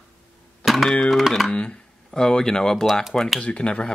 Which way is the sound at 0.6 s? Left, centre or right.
Centre.